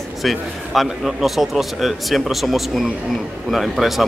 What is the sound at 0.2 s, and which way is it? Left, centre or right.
A man's voice, centre.